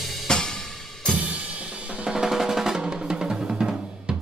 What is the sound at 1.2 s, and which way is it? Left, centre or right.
Drum kit, right.